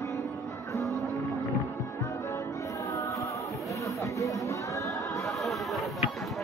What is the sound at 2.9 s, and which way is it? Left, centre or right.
Music, left.